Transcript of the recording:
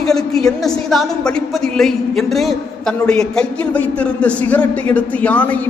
என்ன செய்தாலும் வலிப்பதில்லை என்று தன்னுடைய கையில் வைத்திருந்த சிகரெட்டை எடுத்து யானையின்